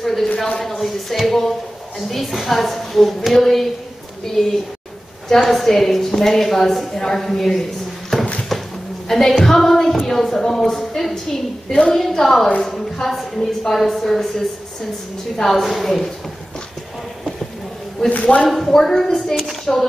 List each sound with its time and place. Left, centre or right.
0.0 s a man's voice: centre
8.1 s a sound: centre
9.1 s a woman's voice: centre
18.2 s speech: left
18.5 s speech: centre
19.7 s speech: left